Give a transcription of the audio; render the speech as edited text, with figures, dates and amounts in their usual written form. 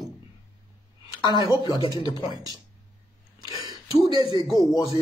And I hope you are getting the point. 2 days ago was a